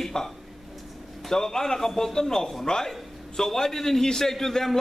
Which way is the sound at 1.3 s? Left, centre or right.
Centre.